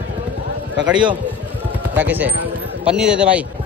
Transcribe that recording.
पकड़ियो रख इसे, पन्नी दे दे भाई।